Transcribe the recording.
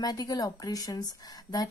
Mathematical operations that